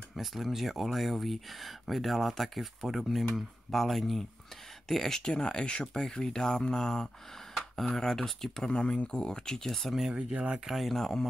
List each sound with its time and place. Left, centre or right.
0.1 s speech: centre
5.2 s speech: left
8.6 s speech: left
10.1 s speech: right
10.7 s speech: centre